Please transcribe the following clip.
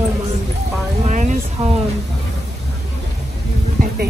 Mine is home, I think.